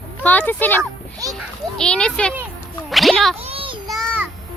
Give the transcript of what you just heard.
Fatih Selim. İğnesi. Ela.